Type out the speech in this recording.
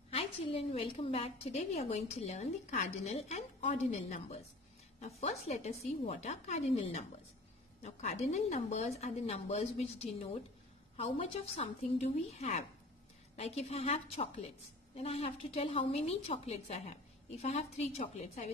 Hi children, welcome back. Today we are going to learn the cardinal and ordinal numbers. Now first let us see what are cardinal numbers. Now cardinal numbers are the numbers which denote how much of something do we have. Like if I have chocolates, then I have to tell how many chocolates I have. If I have 3 chocolates, I will